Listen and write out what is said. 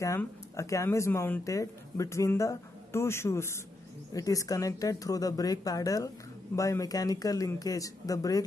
A cam is mounted between the two shoes. It is connected through the brake pedal by mechanical linkage. The brake